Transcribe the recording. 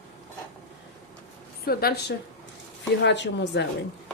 Все, далі фігачимо зелень.